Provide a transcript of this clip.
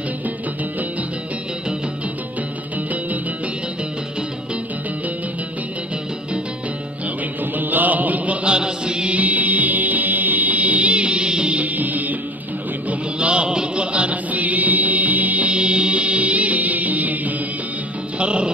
عوينكم الله والقرآن حسين، عوينكم الله والقرآن حسين.